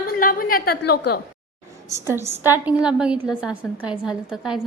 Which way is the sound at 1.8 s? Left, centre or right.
Centre.